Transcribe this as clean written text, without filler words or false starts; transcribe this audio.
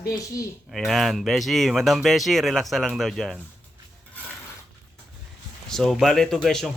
Beshi. Ayan, Beshi. Madam Beshi, relax na lang daw dyan. So, bale ito guys yung